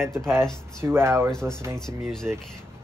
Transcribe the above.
Spent the past 2 hours listening to music.